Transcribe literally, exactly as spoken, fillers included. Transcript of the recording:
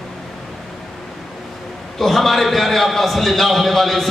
तो हमारे प्यारे आका सल्लल्लाहु अलैहि।